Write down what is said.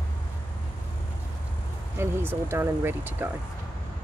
And he's all done and ready to go.